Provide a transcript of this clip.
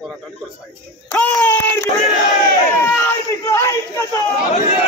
పోరాటాన్ని కొనసాగిస్తాం.